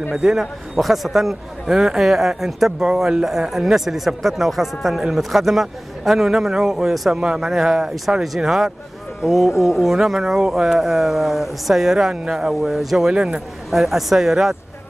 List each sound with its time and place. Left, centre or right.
0.1 s speech: centre
0.7 s speech: centre
8.4 s speech: centre
9.2 s speech: centre
13.1 s speech: centre
13.7 s speech: centre